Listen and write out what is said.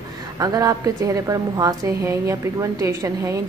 अगर आपके चेहरे पर मुहासे हैं या पिगमेंटेशन है या।